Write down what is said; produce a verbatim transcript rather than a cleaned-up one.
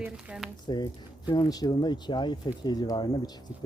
Leren kennen. İşte iki bin on üç yılında iki ay Fethiye civarında bir çiftlikte.